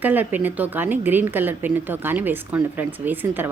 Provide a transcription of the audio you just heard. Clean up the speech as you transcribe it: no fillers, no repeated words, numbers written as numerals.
Colour పెన్నుతో కానీ green colour పెన్నుతో కానీ వేసుకోండి ఫ్రెండ్స్. వేసిన తర్వాత.